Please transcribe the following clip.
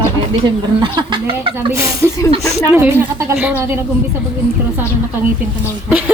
December na. Hindi, sabi niya, katagal daw natin nag-umpisa pag-intro, sana nakangipin ka daw siya.